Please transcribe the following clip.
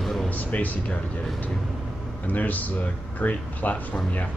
Little space you gotta get into. And there's a great platform you have